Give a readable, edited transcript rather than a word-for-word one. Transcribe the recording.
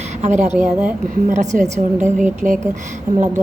അവരറിയാതെ മറച്ച് വെച്ചുകൊണ്ട് വീട്ടിലേക്ക് നമ്മൾ.